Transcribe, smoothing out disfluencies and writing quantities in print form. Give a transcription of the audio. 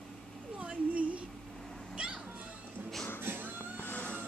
Why me?